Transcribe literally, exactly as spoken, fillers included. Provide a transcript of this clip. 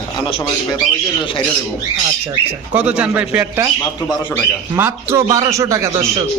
আনার সময় একটু ব্যথা হয়েছে, এটা সাইডে দেবো। আচ্ছা আচ্ছা, কত চান ভাই পেয়ারটা? মাত্র বারোশো টাকা। মাত্র বারোশো টাকা দর্শক।